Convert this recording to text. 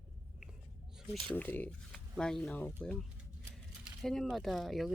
소심들이 많이 나오고요. 해년마다 여기.